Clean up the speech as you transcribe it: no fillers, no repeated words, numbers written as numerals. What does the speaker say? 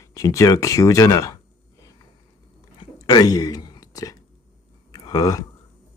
진짜로 키우잖아. 아이, 진짜. 어?